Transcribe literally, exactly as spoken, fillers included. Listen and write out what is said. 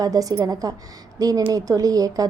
ఏకాదశి గనక దీనిని తొలి ఏకాదశి.